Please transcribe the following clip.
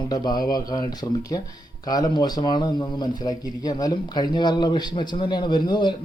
ഭാഗമാക്കാനായിട്ട് ശ്രമിക്കുക. കാലം മോശമാണ് എന്നൊന്ന് മനസ്സിലാക്കിയിരിക്കുക. എന്നാലും കഴിഞ്ഞ കാലങ്ങളെ അപേക്ഷിച്ച് മെച്ചം തന്നെയാണ് വരുന്നത്.